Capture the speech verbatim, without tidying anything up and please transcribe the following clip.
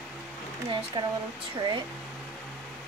And then it's got a little turret.